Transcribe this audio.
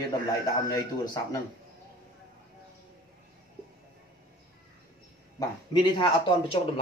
តម្លៃដើមនៃទូរស័ព្ទហ្នឹងបាទមានន័យថាអត់ទាន់បញ្ចុះតម្លៃ។